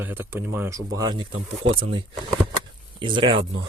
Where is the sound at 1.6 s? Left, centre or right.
Right.